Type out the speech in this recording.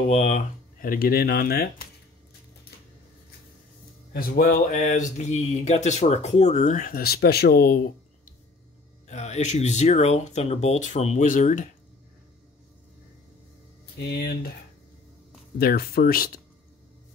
Had to get in on that. As well as got this for a quarter, the special issue 0 Thunderbolts from Wizard. And their first